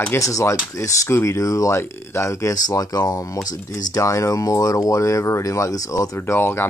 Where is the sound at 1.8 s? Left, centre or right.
Left.